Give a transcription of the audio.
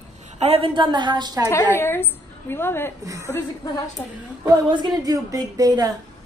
I haven't done the hashtag yet. Terriers. We love it. What is the hashtag? Well, I was gonna do Big Beta.